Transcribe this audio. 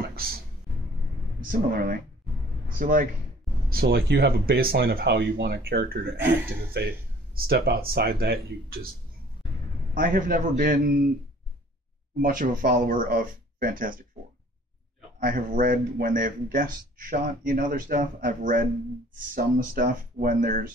Similarly. So like you have a baseline of how you want a character to act, and if they step outside that, you just... I have never been much of a follower of Fantastic Four. No. I have read when they've guest shot in other stuff. I've read some stuff when there's